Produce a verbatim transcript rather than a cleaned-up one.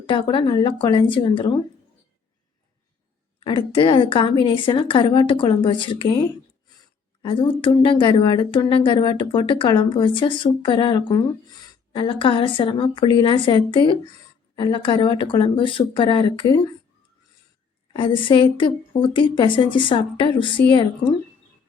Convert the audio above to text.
விட்டால் கூட நல்லா குழஞ்சி வந்துடும். அடுத்து அது காம்பினேஷனாக கருவாட்டு குழம்பு வச்சுருக்கேன். அதுவும் துண்டங்கருவாடு துண்டங்கருவாட்டு போட்டு குழம்பு வச்சா சூப்பராக இருக்கும். நல்லா காரசாரமாக புளியெலாம் சேர்த்து நல்லா கருவாட்டு குழம்பு சூப்பராக இருக்குது. அது சேர்த்து ஊற்றி பிசைஞ்சு சாப்பிட்டா ருசியாக இருக்கும்.